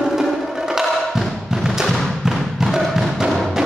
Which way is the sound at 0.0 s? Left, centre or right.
Centre.